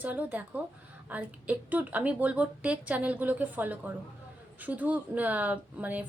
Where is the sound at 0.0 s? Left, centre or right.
Right.